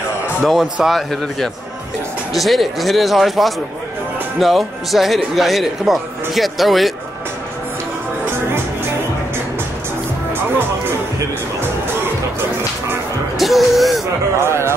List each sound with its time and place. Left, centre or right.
0.4 s speech: centre
13.4 s music: centre
14.4 s a sound: right